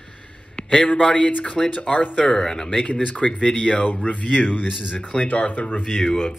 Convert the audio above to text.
Hey everybody, it's Clint Arthur, and I'm making this quick video review. This is a Clint Arthur review of